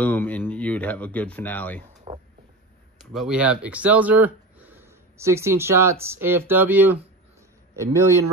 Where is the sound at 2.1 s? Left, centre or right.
Right.